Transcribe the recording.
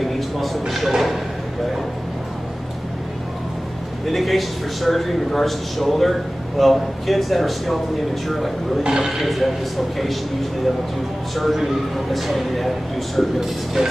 Each muscle of the shoulder, okay? Indications for surgery in regards to shoulder. Well, kids that are skeletally immature, like really young kids that have dislocation, usually they don't do surgery. You don't necessarily need to have to do surgery on these kids.